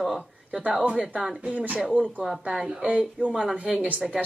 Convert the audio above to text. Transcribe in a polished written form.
Jota ohjataan ihmisen ulkoa päin, ei Jumalan hengestä.